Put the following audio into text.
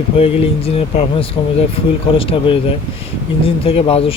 হয়ে গেলে ইঞ্জিনের পারফরমেন্স কমে যায়, ফুয়েল খরচটা বেড়ে যায়, ইঞ্জিন থেকে বাজে।